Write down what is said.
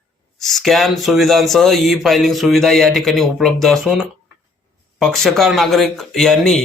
Scan सुविधांसह e filing सुविधा या ठिकाणी उपलब्ध असून पक्षकार नागरिक यांनी.